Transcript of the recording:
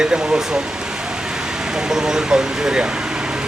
മഹോത്സവം 9 മുതൽ 15 വരെയാണ്.